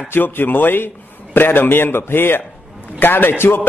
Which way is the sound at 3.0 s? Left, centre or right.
Left.